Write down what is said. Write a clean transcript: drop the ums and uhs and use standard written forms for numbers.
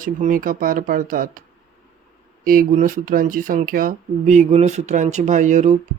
भूमिका पार पाडतात? ए. गुणसूत्रांची संख्या. बी. गुणसूत्रांचे बाह्यरूप.